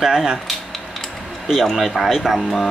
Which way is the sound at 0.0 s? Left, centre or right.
Centre.